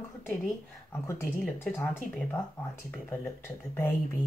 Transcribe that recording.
Uncle Diddy. Uncle Diddy looked at Auntie Bibba. Auntie Bibba looked at the baby.